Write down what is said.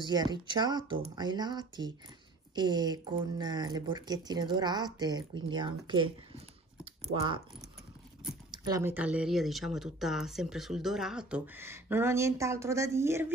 Così arricciato ai lati e con le borchiettine dorate, quindi anche qua la metalleria, diciamo, è tutta sempre sul dorato. Non ho nient'altro da dirvi.